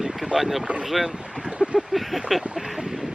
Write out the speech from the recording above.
І кидання пружин.